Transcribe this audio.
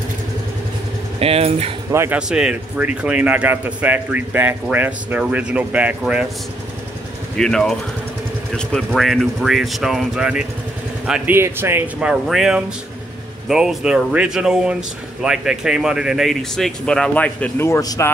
And like I said, pretty clean. I got the factory backrest, the original backrest. You know, just put brand new Bridgestones on it. I did change my rims. Those the original ones, like that came on it in 86, but I like the newer style.